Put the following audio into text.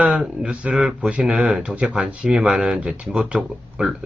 뉴스를 보시는 정치에 관심이 많은 이제 진보 쪽